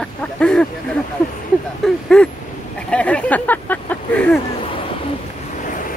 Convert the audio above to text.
Ya se defiende la cabecita.